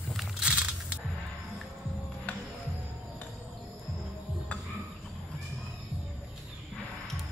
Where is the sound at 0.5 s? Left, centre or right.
Centre.